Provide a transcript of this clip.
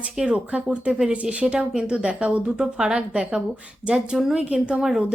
আজকে রক্ষা করতে পেরেছি সেটাও কিন্তু দেখাবো, দুটো ফারাক দেখাবো, যার জন্যই কিন্তু আমার রোদে।